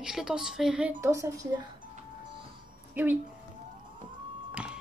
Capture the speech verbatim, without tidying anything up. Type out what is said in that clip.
Je l'ai transféré dans Saphir. Et oui.